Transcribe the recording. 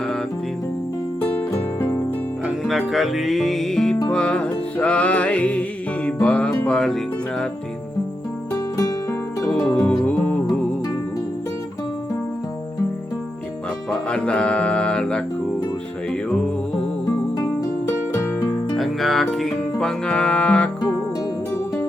Natin. Ang nakalipas ay babalik natin. Oh, ipapaalala ko sa'yo ang aking pangako.